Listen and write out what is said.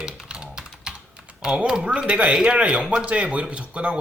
뭐 물론 내가 ARR 0번째에 뭐 이렇게 접근하고.